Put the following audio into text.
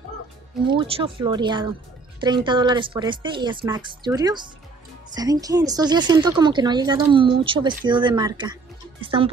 Mucho floreado. $30 por este y es Max Studios. ¿Saben qué? Estos días siento como que no ha llegado mucho vestido de marca. Está un